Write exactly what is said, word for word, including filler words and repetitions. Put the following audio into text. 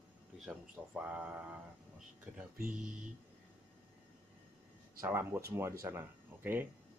Riza Mustafa, Mas Gadabi. Salam buat semua di sana, oke?